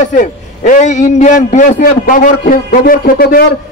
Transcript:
এই Indian BSF গোবর খেকোদের।